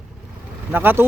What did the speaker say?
Naka